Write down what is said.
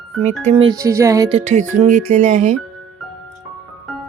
मी ते मिरची जी आहे ते ठेचून घेतलेले आहे.